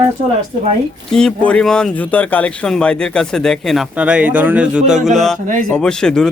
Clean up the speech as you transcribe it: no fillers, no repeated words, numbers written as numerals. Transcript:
চলে আসছে ভাই। কি পরিমাণ জুতার কালেকশন ভাইদের কাছে দেখেন আপনারা। এই ধরনের জুতাগুলো অবশ্যই দ্রুত।